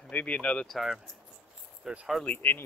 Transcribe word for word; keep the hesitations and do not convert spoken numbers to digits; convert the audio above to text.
Maybe another time. There's hardly any.